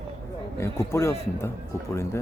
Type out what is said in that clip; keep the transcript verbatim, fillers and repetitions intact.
예, 굿볼이었습니다. 굿볼인데.